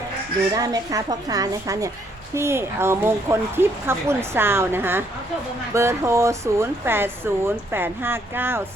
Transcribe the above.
ดูได้ไหมคะพ่อค้านะคะเนี่ยที่มงคลทิพย์ข้าวปุ้นซาวนะคะ เบอร์โทร 080859